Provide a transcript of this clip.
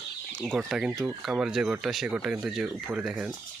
ঘরটা কিন্তু কামার যে ঘরটা, সে ঘরটা কিন্তু যে উপরে দেখেন।